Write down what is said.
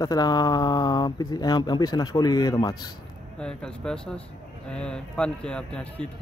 Θα ήθελα να μου πεις ένα σχόλιο για το μάτς. Καλησπέρα σας. Φάνηκε από την αρχή του.